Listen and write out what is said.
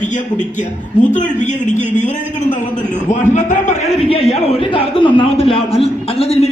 കുടിക്കുക, മൂത്രമൊഴിപ്പിക്കുക, കുടിക്കുക, ബീവറേജ് കിടന്ന് തള്ളണ്ടല്ലോ. വഷളത്തരം പറയാതിരിക്കുക, ഇയാൾ ഒരു കാലത്തും നന്നാവത്തില്ല. അല്ല തിരുമേനി.